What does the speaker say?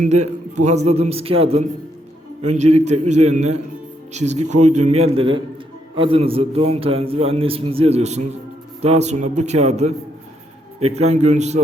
Şimdi bu hazırladığımız kağıdın öncelikle üzerine çizgi koyduğum yerlere adınızı, doğum tarihinizi ve anne isminizi yazıyorsunuz. Daha sonra bu kağıdı ekran görüntüsü